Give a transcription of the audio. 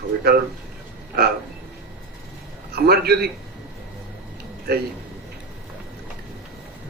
হবে, কারণ আমার যদি এই।